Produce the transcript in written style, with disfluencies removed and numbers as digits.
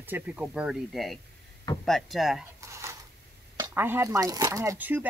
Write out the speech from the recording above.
Typical birdie day. But I had two